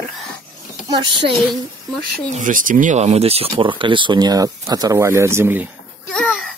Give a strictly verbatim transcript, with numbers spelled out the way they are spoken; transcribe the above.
Машине. Машине. Уже стемнело, а мы до сих пор колесо не оторвали от земли.